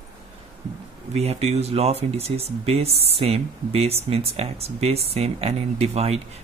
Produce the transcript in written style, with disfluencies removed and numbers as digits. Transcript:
We have to use law of indices, base same, base means x, base same, and in divide.